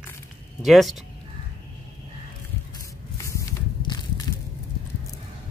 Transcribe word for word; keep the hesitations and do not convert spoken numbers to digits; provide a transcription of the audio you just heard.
Just.